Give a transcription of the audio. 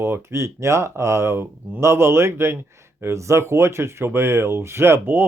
Квітня, а на Великдень захочуть, щоб лже-Бог.